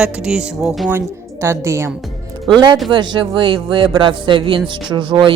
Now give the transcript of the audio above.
Крізь вогонь та дим. Ледве живий вибрався він з чужої.